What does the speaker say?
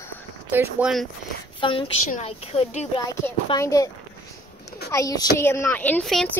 There's one function I could do, but I can't find it. I usually am not in fancy.